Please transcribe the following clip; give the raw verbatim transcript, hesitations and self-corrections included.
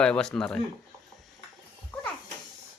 बसणार आहे. कुठं?